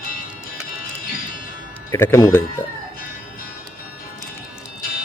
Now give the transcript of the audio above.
এটাকে মুড়ে দিতে হবে।